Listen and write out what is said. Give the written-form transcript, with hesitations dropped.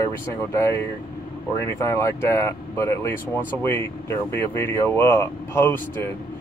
every single day or anything like that, but at least once a week there will be a video up posted.